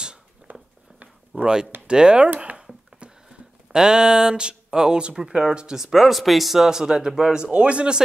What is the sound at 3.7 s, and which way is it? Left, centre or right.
Speech, centre.